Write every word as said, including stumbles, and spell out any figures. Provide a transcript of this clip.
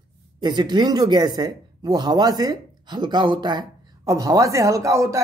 Acetylene जो gas है वो हवा से हल्का होता है। अब हवा से हल्का होता है।